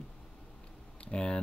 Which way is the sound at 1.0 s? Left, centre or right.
Left.